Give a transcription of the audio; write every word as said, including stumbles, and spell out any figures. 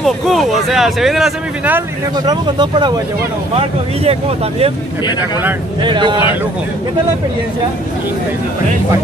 Moscú, o sea, se viene la semifinal y nos encontramos con dos paraguayos. Bueno, Marco, Guille, ¿cómo están? ¿Bien? Espectacular. Lujo, lujo. ¿Qué tal la experiencia?